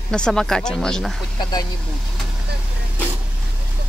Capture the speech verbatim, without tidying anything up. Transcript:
На самокате можно. Хоть когда-нибудь.